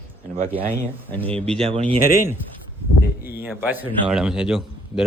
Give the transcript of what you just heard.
અને બાકી અહીંયા અને બીજા પણ અહીંયા રહે ને, તે અહીંયા પાછળના વાળામાં છે જો.